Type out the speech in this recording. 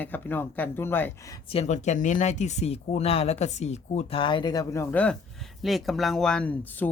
นะครับพี่น้องกันทุนไว้เซียนขอนแก่นเน้นให้ที่ 4 คู่หน้าแล้วก็ 4 คู่ท้ายนะครับพี่น้องเด้อเลขกำลังวัน